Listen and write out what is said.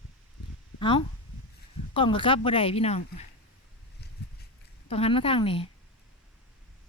เอา กล้องก็กลับบ่ได้พี่น้อง ต้องหันมาทางนี้